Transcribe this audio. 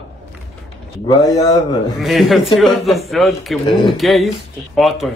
Guaiava. Meu Deus do céu, que mundo que é isso? Ó, Tonho.